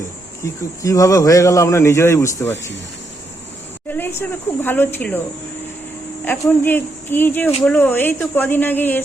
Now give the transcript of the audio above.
কিভাবে হয়ে গেল আমরা নিজেরাই বুঝতে পারছি না। ছেলে হিসেবে খুব ভালো ছিল, এখন যে কি যে হলো, এই তো কদিন আগে।